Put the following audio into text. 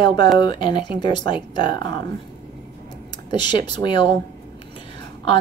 Sailboat, and I think there's like the ship's wheel on.